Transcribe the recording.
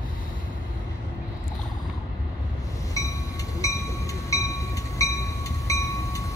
(no speech)